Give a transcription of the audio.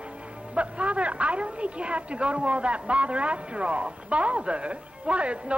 But, Father, I don't think you have to go to all that bother after all. Bother? Why, it's no